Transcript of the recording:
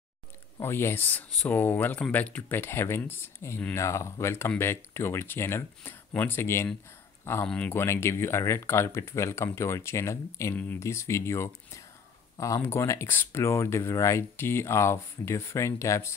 Oh yes, so welcome back to Pet Heavens and welcome back to our channel. Once again, I'm gonna give you a red carpet welcome to our channel. In this video, I'm gonna explore the variety of different types.